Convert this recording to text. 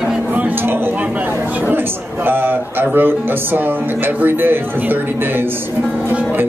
You're tall, dude. Nice. I wrote a song every day for 30 days. And